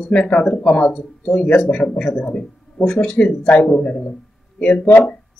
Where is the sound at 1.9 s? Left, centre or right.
Centre; by 5.2 s left.